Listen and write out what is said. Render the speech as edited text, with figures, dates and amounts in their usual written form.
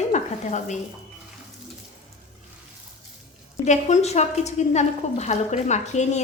মাখাতে হবে। দেখুন সব কিছু কিন্তু আমি খুব ভালো করে মাখিয়ে নিয়ে।